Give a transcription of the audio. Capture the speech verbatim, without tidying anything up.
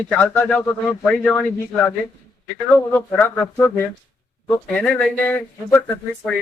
ચાલતા જાઓ તો તમે પડી જવાની બીક લાગે, એટલો બધો ખરાબ રસ્તો છે. તો એને લઈને ખૂબ જ તકલીફ પડી.